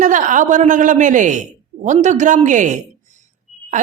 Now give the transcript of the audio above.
ಚಿನ್ನದ ಆಭರಣಗಳ ಮೇಲೆ 1 ಗ್ರಾಂಗೆ.